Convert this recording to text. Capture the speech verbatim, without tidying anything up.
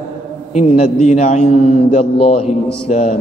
إن الدين عند الله الإسلام.